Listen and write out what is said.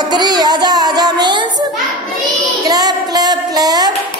बकरी। आजा आजा means clap clap clap.